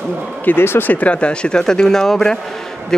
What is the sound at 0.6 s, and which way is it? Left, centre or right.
Speech, left.